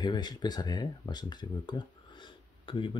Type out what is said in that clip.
해외 실패 사례 말씀드리고 있고요. 이번.